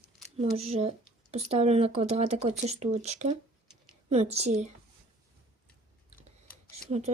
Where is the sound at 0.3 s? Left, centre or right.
Centre.